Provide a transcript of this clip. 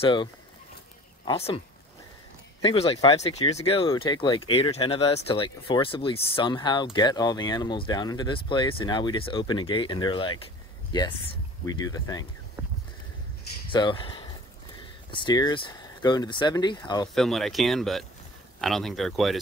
So, awesome. I think it was like 5-6 years ago, it would take like 8 or 10 of us to like forcibly somehow get all the animals down into this place. And now we just open a gate and they're like, yes, we do the thing. So the steers go into the 70. I'll film what I can, but I don't think they're quite as